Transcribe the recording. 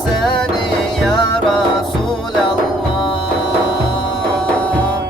Seni ya Resulallah.